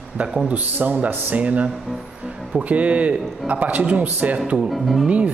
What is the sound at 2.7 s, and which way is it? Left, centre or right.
A man's voice, right.